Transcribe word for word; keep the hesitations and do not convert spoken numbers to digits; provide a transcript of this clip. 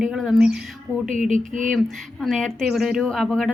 വണ്ടികൾ തമ്മിൽ കൂട്ടിയിടിക്കുകയും നേരത്തെ ഇവിടെ ഒരു അപകടം.